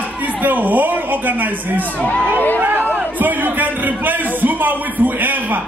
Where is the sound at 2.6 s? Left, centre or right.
Right.